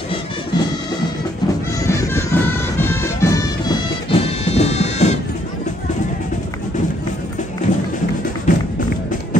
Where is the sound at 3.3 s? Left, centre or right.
Centre.